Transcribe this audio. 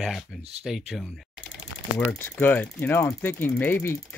Happens. Stay tuned. Works good. You know, I'm thinking maybe.